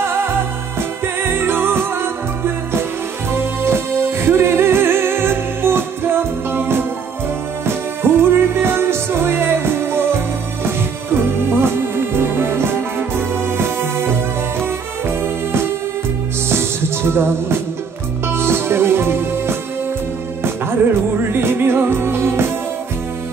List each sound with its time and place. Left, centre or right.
0.0 s music: right
11.5 s music: right
21.3 s music: right